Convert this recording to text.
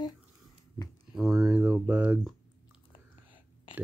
Ornery little bug.